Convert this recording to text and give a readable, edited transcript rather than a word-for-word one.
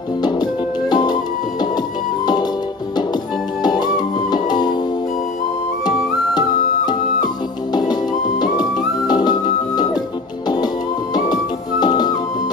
(no speech)